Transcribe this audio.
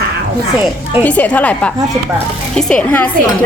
พิเศษ พิเศษเท่าไหร่ปะ 50 บาท พิเศษ50